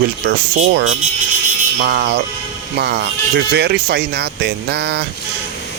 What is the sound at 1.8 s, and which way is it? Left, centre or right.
Speech, right.